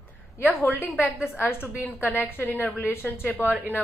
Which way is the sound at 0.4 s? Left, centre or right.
Left.